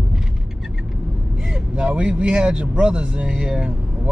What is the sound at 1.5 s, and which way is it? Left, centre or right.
Speech, centre.